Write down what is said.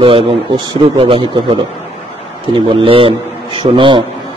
এবং অশ্রু প্রবাহিত হলো। তিনি বললেন, শোনো,